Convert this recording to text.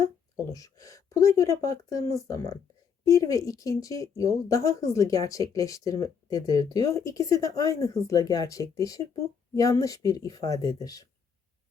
Olur. Buna göre baktığımız zaman bir ve ikinci yol daha hızlı gerçekleştirmektedir diyor. İkisi de aynı hızla gerçekleşir. Bu yanlış bir ifadedir.